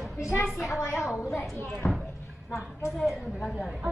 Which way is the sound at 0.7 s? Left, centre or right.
Left.